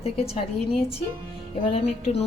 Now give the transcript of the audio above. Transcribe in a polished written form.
থেকে ছাড়িয়ে নিয়েছি। এবার আমি একটু নুন।